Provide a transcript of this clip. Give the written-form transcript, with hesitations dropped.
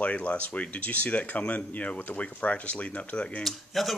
Played last week. Did you see that coming, with the week of practice leading up to that game? Yeah, I thought.